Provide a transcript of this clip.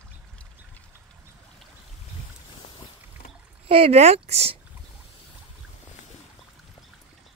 Hey, ducks.